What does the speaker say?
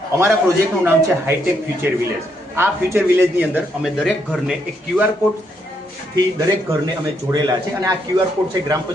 અમારા પ્રોજેક્ટનું નામ છે high tech future village. આ ફ્યુચર વિલેજની અંદર અમે દરેક ઘરને એક ક્યુઆર કોડથી દરેક ઘરને અમે જોડેલા છે અને આ ક્યુઆર કોડ છે ગ્રામ.